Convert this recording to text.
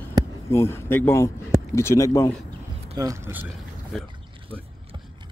You want neck bone? Get your neck bone? Let's see. Yeah. Look.